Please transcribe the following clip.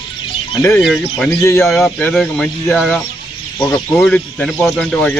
అంటే పని చేయగా, పేదలకు మంచి చేయగా, ఒక కోవిడ్ చనిపోతుంటే ఒక.